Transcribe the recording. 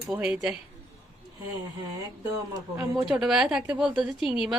হয়ে যায়। হ্যাঁ হ্যাঁ, একদম অল্প। আম্মু ছোটবেলায় থাকতে বলতো যে চিংড়ি মাছ।